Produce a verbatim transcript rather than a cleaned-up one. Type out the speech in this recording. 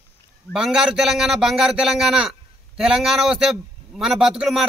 బంగారు తెలంగాణ, బంగారు తెలంగాణ, తెలంగాణ వస్తే మన బతుకులు మారు.